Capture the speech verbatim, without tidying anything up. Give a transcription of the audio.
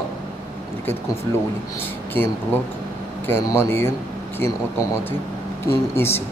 اللي كتكون في الأول. كاين bloc، كاين manuel، كاين اوتوماتيك، كاين essai.